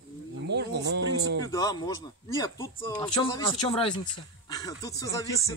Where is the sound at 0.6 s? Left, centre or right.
Right.